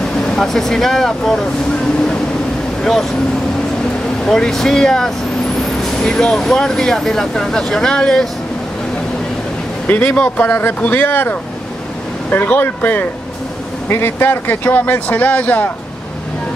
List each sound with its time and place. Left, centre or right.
0.3 s speech: centre
2.8 s speech: centre
4.2 s speech: centre
9.8 s speech: left